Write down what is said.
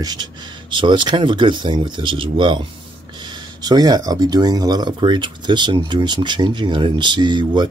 So that's kind of a good thing with this as well. So yeah, I'll be doing a lot of upgrades with this and doing some changing on it and see what